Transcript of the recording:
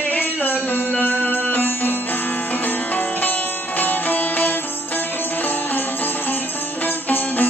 Illallah.